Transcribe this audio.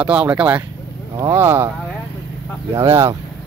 Tổ ong này các bạn. Đó. Giờ thấy không?